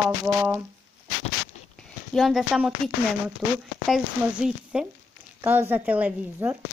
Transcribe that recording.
Ovo. I onda samo tiknemo tu. Stavili smo žice kao za televizor.